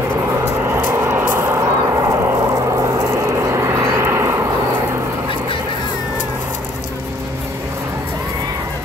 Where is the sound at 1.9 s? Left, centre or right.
Right.